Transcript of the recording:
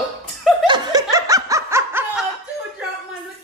No, two drunk man.